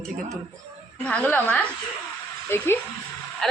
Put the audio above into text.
থেকে তুলবো। ভাঙলো মা, দেখি।